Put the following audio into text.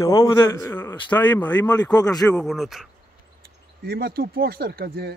Ovde šta ima? Ima li koga živog unutra? Ima tu poštar kad je.